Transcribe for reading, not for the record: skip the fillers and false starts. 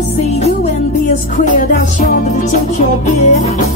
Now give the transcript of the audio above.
See you and be as queer, that's sure to take your beer.